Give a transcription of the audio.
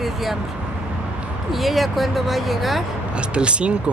De hambre. ¿Y ella cuándo va a llegar? Hasta el 5.